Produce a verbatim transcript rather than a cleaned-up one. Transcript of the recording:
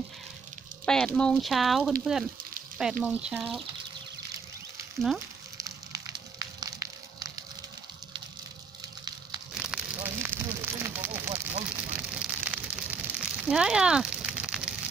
แปดโมงเช้าเพื่อนๆแปดโมงเช้า เนาะ Ja, ja.